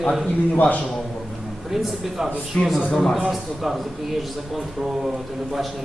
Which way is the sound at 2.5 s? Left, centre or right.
Left.